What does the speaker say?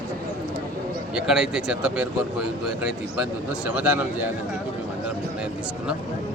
ఎక్కడైతే చెత్త పేర్కొని పోయిందో, ఎక్కడైతే ఇబ్బంది ఉందో శ్రమదానం చేయాలని చెప్పి మేము అందరం నిర్ణయం తీసుకున్నాం.